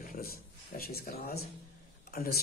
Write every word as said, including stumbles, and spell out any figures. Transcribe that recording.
यह چھِ أسۍ کران آز۔